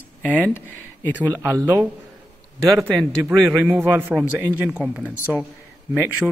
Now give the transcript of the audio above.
And it will allow dirt and debris removal from the engine components. So make sure.